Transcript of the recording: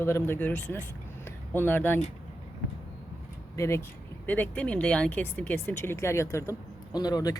Videolarımda görürsünüz. Onlardan bebek, bebek demeyeyim de yani kestim kestim çelikler yatırdım. Onlar orada.